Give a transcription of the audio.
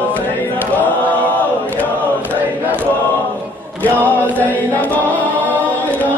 زینبا، یا زینبا، یا زینبا.